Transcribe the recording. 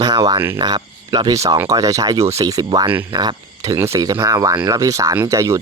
5 วันนะครับ รอบที่ 2 ก็จะใช้อยู่ 40 วันนะครับ ถึง 45 วัน รอบที่3นี่จะอยู่